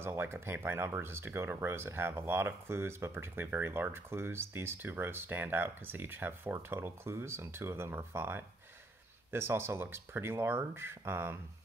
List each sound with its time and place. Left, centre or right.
0.0 s speech: right